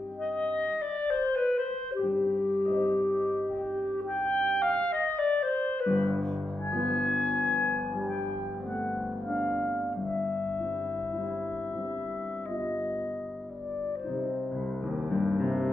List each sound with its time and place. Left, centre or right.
0.4 s clarinet: left
2.3 s music: centre
2.8 s music: left
4.2 s clarinet: left
6.8 s music: centre
9.3 s music: centre
15.3 s music: centre